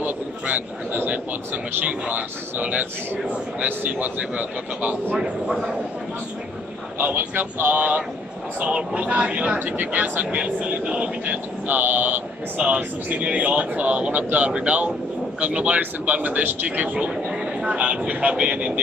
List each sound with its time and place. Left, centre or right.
0.0 s speech: right
5.2 s speech: centre
7.0 s speech: right
8.5 s speech: right
10.3 s speech: right
11.6 s speech: right
12.6 s speech: right